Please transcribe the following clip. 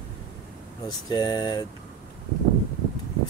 Proste.